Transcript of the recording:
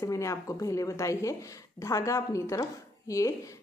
मैंने आपको पहले बताई है, धागा अपनी तरफ ये।